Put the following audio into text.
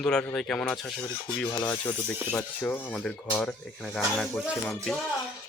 বন্ধুরা সবাই কেমন আছো? আশা করি খুবই ভালো আছো। তো দেখতে পাচ্ছ আমাদের ঘর, এখানে রান্না করছে মাম্পি।